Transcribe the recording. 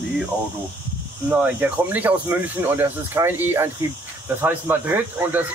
E-Auto. Nein, der kommt nicht aus München und das ist kein E-Antrieb. Das heißt Madrid und das